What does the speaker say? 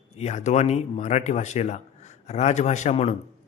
यादवांनी मराठी भाषेला राजभाषा म्हणून.